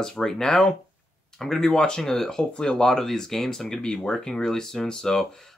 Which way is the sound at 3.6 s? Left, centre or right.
Left.